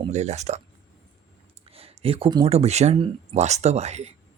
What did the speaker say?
कोंबलेले असतात. हे खूप मोठं भीषण वास्तव आहे.